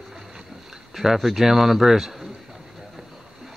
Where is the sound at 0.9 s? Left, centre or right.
Centre.